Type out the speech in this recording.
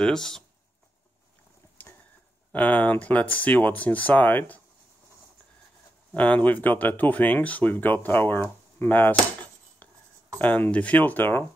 This. And let's see what's inside. And we've got two things. We've got our mask and the filter.